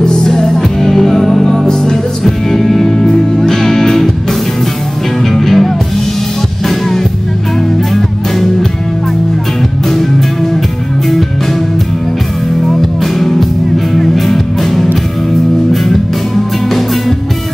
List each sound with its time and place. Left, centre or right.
0.0 s music: centre
6.7 s music: centre
9.8 s music: centre
13.0 s music: centre